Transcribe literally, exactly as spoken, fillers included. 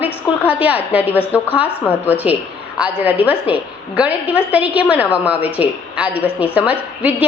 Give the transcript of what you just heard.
School ખાતે આજના દિવસનું ખાસ મહત્વ છે. આજના દિવસને ગણિત દિવસ તરીકે મનાવવામાં આવે છે. આ દિવસની સમજ વિદ્યા.